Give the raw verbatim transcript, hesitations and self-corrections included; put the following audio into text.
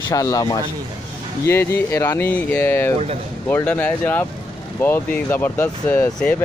माशाअल्लाह माशा ये जी ईरानी गोल्डन है जनाब, बहुत ही ज़बरदस्त सेब।